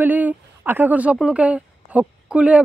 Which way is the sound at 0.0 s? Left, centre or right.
Right.